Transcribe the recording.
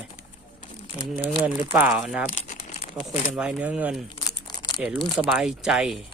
เนื้อเงินหรือเปล่านะครับ ก็คุยกันไว้เนื้อเงิน เหรียญรุ่นสบายใจ